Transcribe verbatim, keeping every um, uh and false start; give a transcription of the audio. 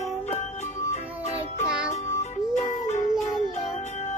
La la la.